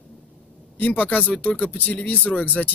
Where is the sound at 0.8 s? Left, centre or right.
Left.